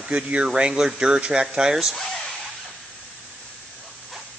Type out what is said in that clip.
Goodyear Wrangler DuraTrac tires.